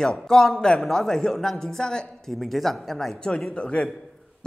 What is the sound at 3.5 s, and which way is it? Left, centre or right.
Speech, centre.